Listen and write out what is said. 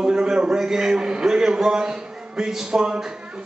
Little bit of reggae, reggae rock meets funk.